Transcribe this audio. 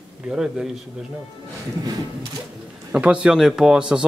Gerai, darysiu dažniau. O pats Jonai po sezono.